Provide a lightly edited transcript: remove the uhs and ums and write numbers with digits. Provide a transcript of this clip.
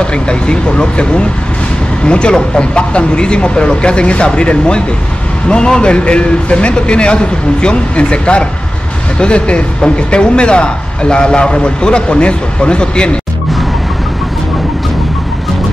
35 bloques según. Muchos lo compactan durísimo, pero lo que hacen es abrir el molde. No, el cemento hace su función en secar. Entonces, con que esté húmeda la revoltura, con eso tiene.